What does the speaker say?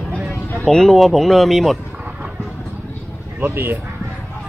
ผงนัวผงเนอมีหมด รสดี